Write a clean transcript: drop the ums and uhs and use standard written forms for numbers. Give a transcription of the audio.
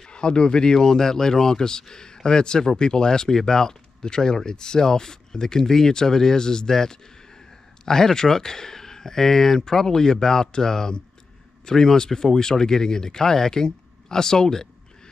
I'll do a video on that later on because I've had several people ask me about the trailer itself. The convenience of it is that I had a truck, and probably about 3 months before we started getting into kayaking, I sold it.